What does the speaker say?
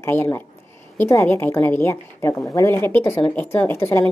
Caí al mar. Y todavía caí con habilidad. Pero como vuelvo y les repito, esto solamente.